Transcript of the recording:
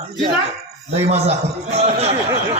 जिजा. लय माझा.